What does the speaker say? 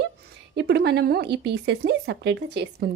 ఇప్పుడు మనము ఈ పీసెస్ని సపరేట్గా చేసుకుందాం.